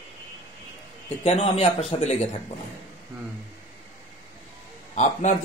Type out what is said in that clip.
তো কেন আমি আপনার সাথে লেগে থাকবো না? আপনার।